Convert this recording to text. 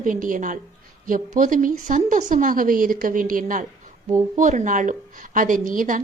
வேண்டிய நாள். எப்போதுமே சந்தோஷமாகவே இருக்க வேண்டிய நாள் ஒவ்வொரு நாளும். அதை நீதான்.